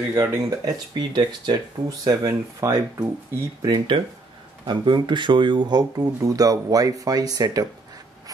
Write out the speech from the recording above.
Regarding the HP DeskJet 2752E printer, I'm going to show you how to do the Wi-Fi setup.